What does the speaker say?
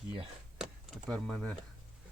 Є. Тепер в мене.